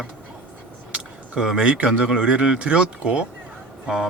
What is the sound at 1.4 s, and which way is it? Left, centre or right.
Speech, centre.